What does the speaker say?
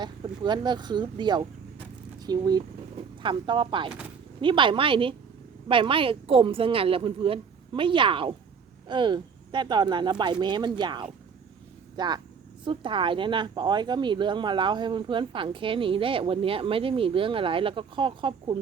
เพื่อนๆเลิกคืบเดียว ชีวิตทำต่อไป นี่ใบไม้นี่ ใบไม้กลมสงันแหละเพื่อนๆไม่ยาว เออ แต่ตอนนั้นนะใบแม้มันยาว จะสุดท้ายเนี่ยนะป้าอ้อยก็มีเรื่องมาเล่าให้เพื่อนๆฟังแค่นี้แหละวันนี้ไม่ได้มีเรื่องอะไร แล้วก็ข้อขอบคุณ